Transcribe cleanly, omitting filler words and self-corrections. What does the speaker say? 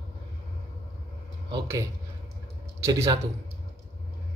Oke, jadi satu.